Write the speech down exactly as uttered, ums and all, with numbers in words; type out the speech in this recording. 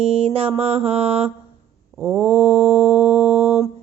നമഃ. ഓം.